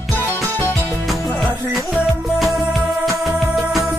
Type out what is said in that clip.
Arrin lama.